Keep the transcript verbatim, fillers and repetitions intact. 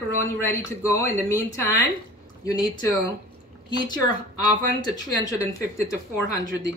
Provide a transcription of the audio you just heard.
Macaroni ready to go. In the meantime, you need to heat your oven to three hundred fifty to four hundred degrees.